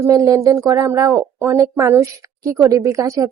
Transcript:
লেনদেন করে আমরা অনেক মানুষ কি করি, বিকাশ।